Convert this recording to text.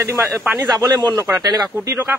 পানী যাবলৈ মন নকৰে, তেনেকুৱা কোটি টকা।